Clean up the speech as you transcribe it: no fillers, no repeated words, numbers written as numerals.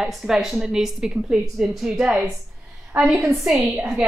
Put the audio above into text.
Excavation that needs to be completed in 2 days. And you can see, again,